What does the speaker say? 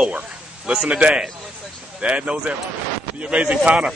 Listen to Dad. Dad knows everything. The amazing Connor.